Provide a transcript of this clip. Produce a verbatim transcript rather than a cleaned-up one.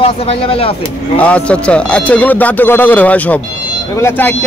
আছে, বাইলে বাইলে আছে। আচ্ছা আচ্ছা আচ্ছা, এগুলো দাঁতে কটা করে ভাই সব? এগুলো চারটে।